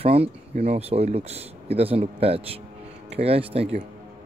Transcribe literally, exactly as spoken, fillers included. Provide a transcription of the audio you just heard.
Front, you know, so it looks, it doesn't look patched. Okay guys, thank you.